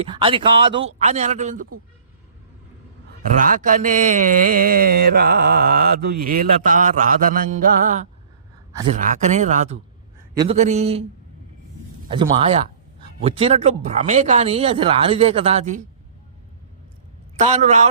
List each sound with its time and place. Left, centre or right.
0.0 s speech: centre
3.3 s speech: right
12.1 s speech: right
17.3 s a man's voice: right